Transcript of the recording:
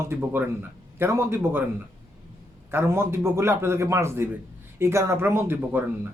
মন্তব্য করেন না। কেন মন্তব্য করেন না? কারণ মন্তব্য করলে আপনাদেরকে মার্চ দিবে, এই কারণে আপনারা মন্তব্য করেন না।